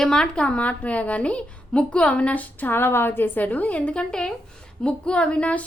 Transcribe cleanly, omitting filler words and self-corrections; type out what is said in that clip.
ఏ మాటకి ఆ మాట కానీ ముక్కు అవినాష్ చాలా బాగా చేశాడు. ఎందుకంటే ముక్కు అవినాష్.